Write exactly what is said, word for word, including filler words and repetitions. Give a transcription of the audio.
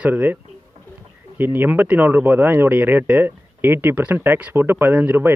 வருது. எண்பத்தி நாலு ரூபா தான் இதோடைய rate. Eighty percent tax போட்டு பதினஞ்சு ரூபாய்.